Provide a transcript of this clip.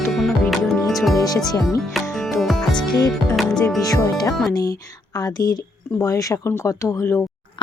গুরুত্বপূর্ণ ভিডিও নিয়ে চলে এসেছি আমি। তো আজকের যে বিষয়টা, মানে আদির বয়স এখন কত হলো।